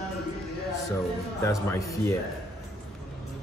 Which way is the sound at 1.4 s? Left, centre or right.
Centre.